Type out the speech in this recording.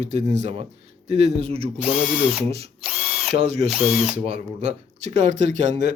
Sabitlediğiniz zaman dilediğiniz ucu kullanabiliyorsunuz. Şarj göstergesi var burada. Çıkartırken de.